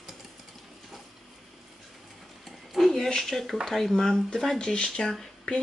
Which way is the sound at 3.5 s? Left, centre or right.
Centre.